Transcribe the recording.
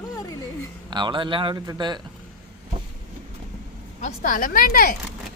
അവളെല്ലാം അവിടെ ഇട്ടിട്ട്. ആ സ്ഥലം വേണ്ടേ?